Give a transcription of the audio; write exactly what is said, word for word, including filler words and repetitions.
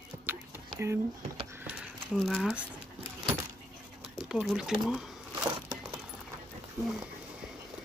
And last, por último.